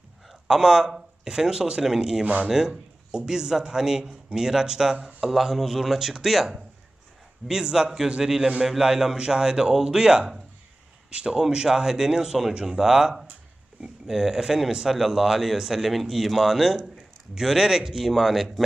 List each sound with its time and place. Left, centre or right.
0.4 s speech: centre